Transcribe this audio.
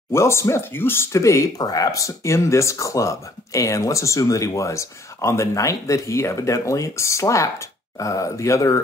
Will Smith used to be, perhaps, in this club, and let's assume that he was. On the night that he evidently slapped the other